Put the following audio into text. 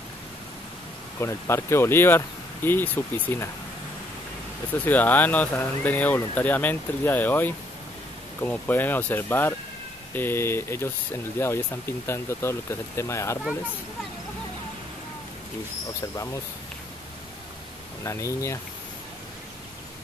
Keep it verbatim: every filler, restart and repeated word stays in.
Con el Parque Bolívar y su piscina. Estos ciudadanos han venido voluntariamente el día de hoy. Como pueden observar, eh, ellos en el día de hoy están pintando todo lo que es el tema de árboles. Y observamos una niña.